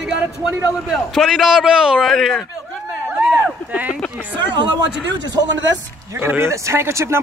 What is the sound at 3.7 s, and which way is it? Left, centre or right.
Speech, centre.